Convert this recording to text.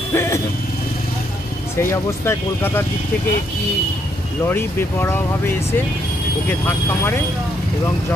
সেই অবস্থায় কলকাতার দিক থেকে একটি লরি বেপরোয়াভাবে এসে ওকে ধাক্কা মারে এবং।